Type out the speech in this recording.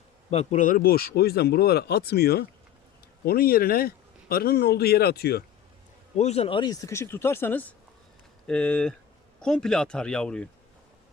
Bak buraları boş. O yüzden buralara atmıyor. Onun yerine arının olduğu yere atıyor. O yüzden arıyı sıkışık tutarsanız komple atar yavruyu.